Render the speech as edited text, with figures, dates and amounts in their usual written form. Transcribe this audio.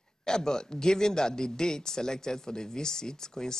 Yeah, but given that the date selected for the visit coincides